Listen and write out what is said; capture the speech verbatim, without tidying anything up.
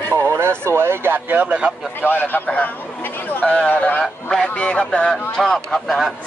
โอ้โหนะสวยหยาดเยิ้มเลยครับหยดย้อยเลยครับนะฮะ เออนะฮะแปลกดีครับนะฮะชอบครับนะฮะ